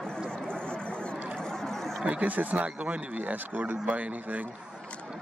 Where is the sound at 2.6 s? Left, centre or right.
Right.